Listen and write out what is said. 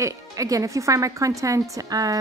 Again, if you find my content